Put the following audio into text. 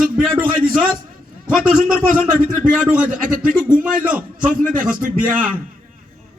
বিয়া ঢুকাই দিছস, কত সুন্দর পছন্দের ভিতরে বিয়া ঢুকাই। আচ্ছা, তুই কি ঘুমাইলো স্বপ্নে দেখস তুই বিয়া?